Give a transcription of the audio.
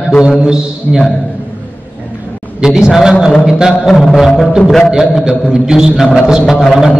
Bonusnya. Jadi salah kalau kita, oh hafal Al-Quran itu berat ya, 30 juz, 604 halaman.